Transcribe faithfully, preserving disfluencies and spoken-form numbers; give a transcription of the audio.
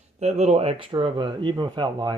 That little extra, but even without lime.